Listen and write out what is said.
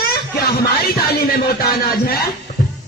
क्या हमारी थाली में मोटा अनाज है?